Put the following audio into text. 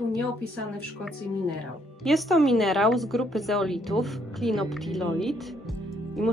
Nieopisany w Szkocji minerał. Jest to minerał z grupy zeolitów, klinoptilolit. I